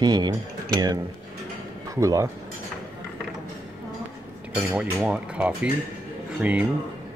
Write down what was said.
In Pula, depending on what you want, coffee, cream,